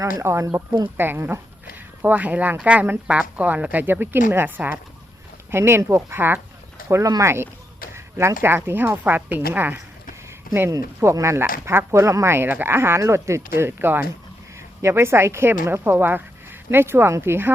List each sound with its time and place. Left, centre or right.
0.0 s speech: right
0.9 s speech: right
5.5 s speech: right
7.0 s speech: right
11.0 s speech: right